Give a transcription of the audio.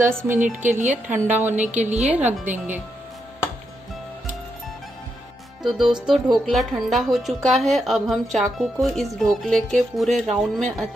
10 minute के लिए ठंडा होने के लिए रख देंगे। तो दोस्तों ढोकला ठंडा हो चुका है। अब हम चाकू को इस ढोकले के पूरे राउंड में।